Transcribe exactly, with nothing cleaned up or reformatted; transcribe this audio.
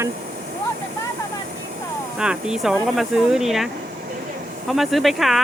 หนูออกจากบ้านประมาณตีสอง อ่าตีสองก็มาซื้อนี่นะ เขามาซื้อไปขาย